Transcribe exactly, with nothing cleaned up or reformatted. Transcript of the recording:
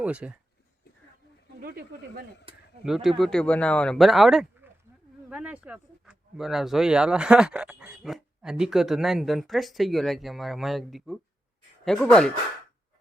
શું છે? ડૂટી ફૂટી બને. ડ્યુટી ફૂટી બનાવવાનું બના આવડે? બનાવીશું આપણે. બનાવ જોઈએ, હાલો. આ દીકરો તો નાઈન ધોઈને ફ્રેશ થઈ ગયો લાગે અમારા મયક દીકુ. હે કુપાલી?